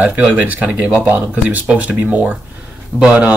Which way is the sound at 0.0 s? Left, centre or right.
Right.